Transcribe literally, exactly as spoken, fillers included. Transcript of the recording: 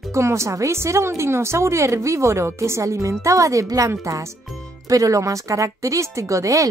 Como sabéis, era un dinosaurio herbívoro que se alimentaba de plantas, pero lo más característico de él